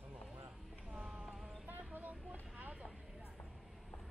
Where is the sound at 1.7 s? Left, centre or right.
Right.